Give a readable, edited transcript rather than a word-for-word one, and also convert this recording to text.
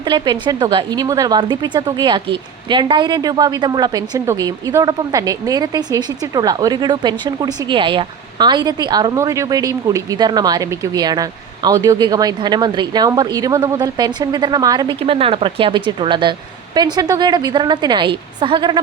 Pension തുക ഇനി മുതൽ വർദ്ധിപ്പിച്ച തുകയാക്കി 2000 രൂപ വീതമുള്ള പെൻഷൻ തുകയും ഇതോടൊപ്പം തന്നെ നേരത്തെ ശേഷിച്ചിട്ടുള്ള ഒരു ഗഡു പെൻഷൻ കുടിശ്ശികയായ 1600 രൂപയുടെയും കൂടി വിതരണം ആരംഭിക്കുകയാണ്. ഔദ്യോഗികമായി ധനമന്ത്രി നവംബർ 20 മുതൽ പെൻഷൻ വിതരണം ആരംഭിക്കുമെന്നാണ് പ്രഖ്യാപിച്ചിട്ടുള്ളത്. പെൻഷൻ തുകയുടെ വിതരണത്തിനായി സഹകരണ